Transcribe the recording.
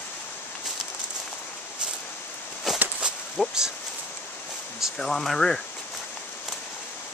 Whoops. Just fell on my rear.